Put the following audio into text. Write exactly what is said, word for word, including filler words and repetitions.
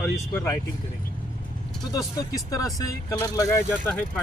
और इस पर राइटिंग करेंगे। तो दोस्तों किस तरह से कलर लगाया जाता है।